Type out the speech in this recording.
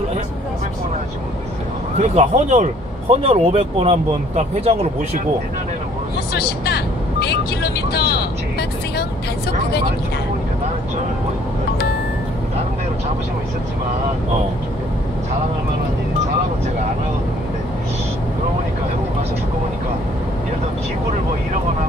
500번 하신 분도 있어요. 그러니까 헌혈 500번 한 분 딱 회장으로 모시고. 예전에는 모르겠고. 호솔 식당 100km. 박스형 단속 구간입니다. 보니까 나는 저는 뭐 나름대로 자부심은 있었지만 자랑할 만한 일이 자랑은 제가 안 하거든요. 근데 그러고 보니까 형님 말씀 듣고 보니까 예를 들어 기구를 뭐 이러거나.